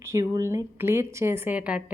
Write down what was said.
క్యూల్ని clear చేసేటట్టు.